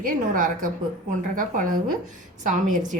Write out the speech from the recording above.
இன்னொரு அரை cup, 1.5 cup அளவு சாமி அரிசி.